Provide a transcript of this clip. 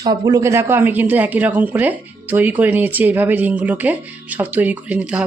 সবগুলোকে দেখো আমি কিন্তু একই রকম করে তৈরি করে নিয়েছি। এইভাবে রিংগুলোকে সব তৈরি করে নিতে হবে।